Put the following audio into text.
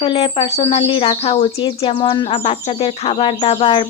আসলে পার্সোনালি রাখা উচিত, যেমন বাচ্চাদের খাবার দাবার।